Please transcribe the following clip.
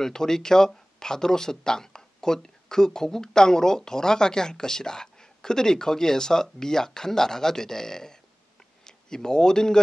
돌이켜 바드로스 땅 곧 그 고국 땅으로 돌아가게 할 것이라. 그들이 거기에서 미약한 나라가 되되. 이 모든